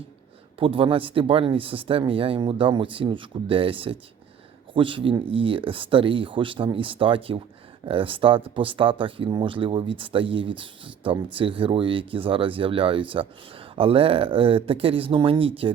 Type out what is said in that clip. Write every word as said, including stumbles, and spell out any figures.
По дванадцятибальній системі я йому дам оціночку десять. Хоч він і старий, хоч там і статів, е, стат, по статах він, можливо, відстає від там цих героїв, які зараз з'являються. Але е, таке різноманіття.